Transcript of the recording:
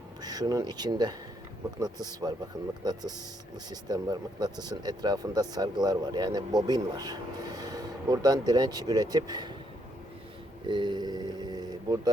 Şunun içinde mıknatıs var. Bakın, mıknatıslı sistem var. Mıknatısın etrafında sargılar var. Yani bobin var. Buradan direnç üretip burada.